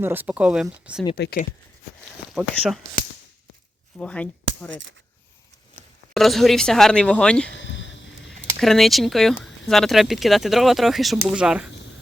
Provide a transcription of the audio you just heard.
Ми розпаковуємо самі пайки. Поки що вогонь горить. Розгорівся гарний вогонь криниченькою. Зараз треба підкидати дрова трохи, щоб був жар.